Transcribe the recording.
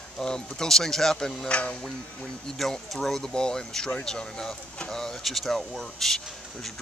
But those things happen when you don't throw the ball in the strike zone enough. That's just how it works. There's a